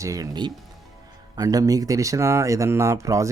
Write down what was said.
చేయండి. అండ్ మీకు తెలిసిన ఏదన్నా ప్రాజెక్ట్.